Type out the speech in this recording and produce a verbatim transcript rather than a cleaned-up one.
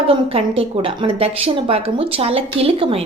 భాగం కంటే కూడా మన దక్షిణ భాగము చాలా కీలకమైనది.